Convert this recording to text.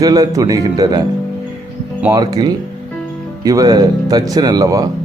இகழ துணிகின்றன. மார்க்கில் இவர் தச்சன் அல்லவா?